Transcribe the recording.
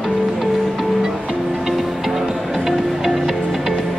(no speech)